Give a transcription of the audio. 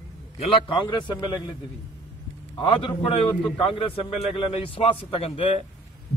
ಎಲ್ಲ ಕಾಂಗ್ರೆಸ್ MLAಗಳಿದ್ದೀವಿ. ಆದರೂ ಕೂಡ ಇವತ್ತು ಕಾಂಗ್ರೆಸ್ MLAಗಳನ್ನ ವಿಶ್ವಾಸ ತಗಂದೆ.